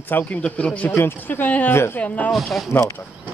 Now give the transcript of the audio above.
Całkiem i dopiero przypiąć, Przypiąć na, wiesz, wiem, na oczach. Na oczach.